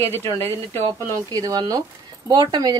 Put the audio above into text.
ചെയ്തിട്ടുണ്ട്. ഇതിന്റെ ടോപ്പ് നോക്കി ഇത് വന്നു. ബോട്ടം.